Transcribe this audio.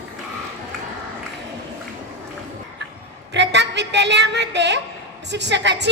प्रताप विद्यालयामध्ये शिक्षकाची.